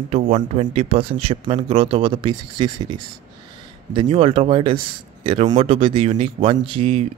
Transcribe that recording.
To 120% shipment growth over the P60 series. The new ultrawide is rumored to be the unique 1G.